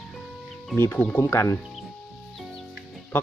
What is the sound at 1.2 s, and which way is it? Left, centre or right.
Speech, left.